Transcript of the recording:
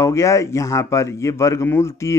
हो गया, यहाँ पर ये वर्गमूल 3।